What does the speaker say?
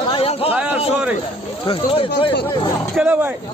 Sorry. चलो भाई।